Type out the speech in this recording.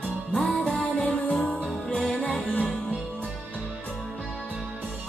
まだ眠れない。